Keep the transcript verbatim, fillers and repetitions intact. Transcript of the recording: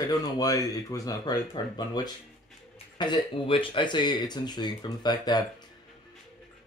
I don't know why it was not part of the part of the bundle, which I which I say it's interesting from the fact that.